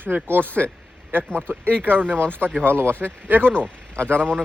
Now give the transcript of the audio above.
সে করছে, একমাত্র এই কারণে মানুষ তাকে ভালোবাসে এখনো। আর যারা মনে